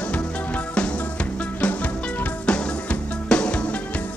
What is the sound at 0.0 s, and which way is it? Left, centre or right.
Music, left.